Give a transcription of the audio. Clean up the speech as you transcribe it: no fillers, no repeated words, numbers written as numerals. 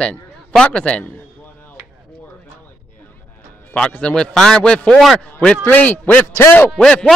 Farquharson. Farquharson with 5, with 4, with 3, with 2, with 1.